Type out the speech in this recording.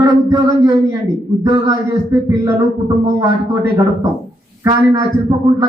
ఉద్యోగం చేయనియండి, ఉద్యోగాలు చేస్తే పిల్లలు కుటుంబం వాటితోటే గడుపుతాం. కానీ నా చిల్పకుంట్ల